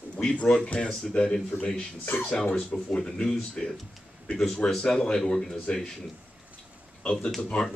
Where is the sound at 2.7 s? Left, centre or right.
Centre.